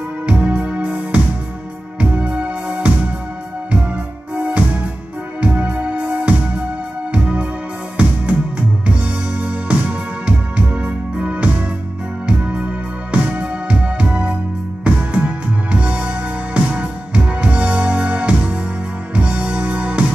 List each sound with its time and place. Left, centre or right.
0.3 s music: right
3.9 s music: right